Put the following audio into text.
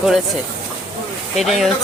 করেছে। এটাই হচ্ছে।